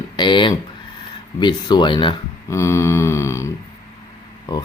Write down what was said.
เอง บิดสวยนะ